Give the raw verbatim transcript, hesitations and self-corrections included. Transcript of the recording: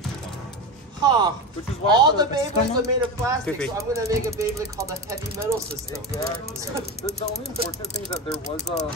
Huh. Which is why All the Beyblades are made of plastic, so I'm gonna make a Beyblade called the Heavy Metal System. Exactly. The, the only unfortunate thing is that there was a.